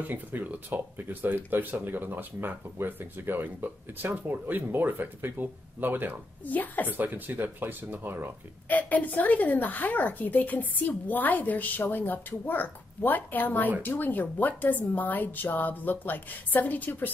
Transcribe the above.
Working for the people at the top because they've suddenly got a nice map of where things are going, but it sounds even more effective people lower down. Yes. Because they can see their place in the hierarchy. And it's not even in the hierarchy. They can see why they're showing up to work. What am I doing here? What does my job look like? 72%